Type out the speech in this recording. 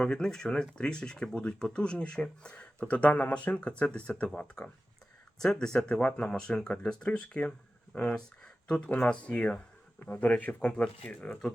Провідник, що вони трішечки будуть потужніші. Тобто дана машинка — це 10 ватка. Це 10 ватна машинка для стрижки. Ось. Тут у нас є, до речі, в комплекті тут.